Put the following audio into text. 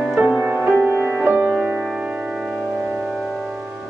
(no speech)